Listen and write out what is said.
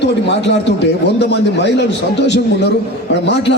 తోటి మాట్లాడుతుంటే 100 మంది మహిళలు సంతోషంగా ఉన్నారు. మాట్లాడు.